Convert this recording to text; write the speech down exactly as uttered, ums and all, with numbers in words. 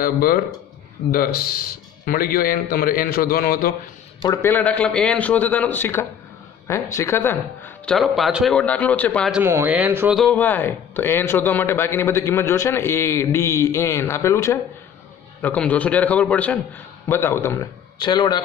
બરાબર દસ. મળી ગયો એન. તમારે એન શોધવાનો હતો. આપણે પહેલા દાખલામાં એન શોધતા નહોતું શીખા, હે શીખાતા ને? ચાલો, પાછો એવો દાખલો છે પાંચમો, એન શોધો ભાઈ. તો એન શોધવા માટે બાકીની બધી કિંમત જોશે ને. એ ડી એન આપેલું છે, રકમ જોશો ત્યારે ખબર પડશે ને. બતાવું તમને છેલ્લો દાખલો.